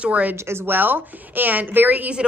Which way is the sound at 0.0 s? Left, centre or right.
Right.